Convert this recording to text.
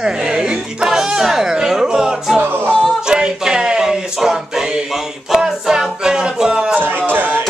He puts up in a bottle. JK Scrumpy puts up in a bottle.